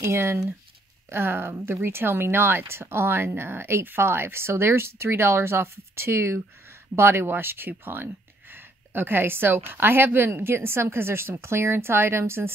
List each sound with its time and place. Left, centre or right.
0.0 s speech: right